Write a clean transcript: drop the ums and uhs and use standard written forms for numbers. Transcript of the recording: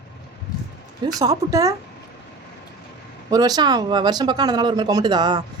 ஐயோ சாப்பிட்ட ஒரு வருஷம் வருஷம் பக்கம் ஆனதுனால ஒரு மாதிரி கொமட்டுதா?